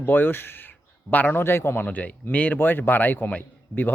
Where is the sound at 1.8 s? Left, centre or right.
Left.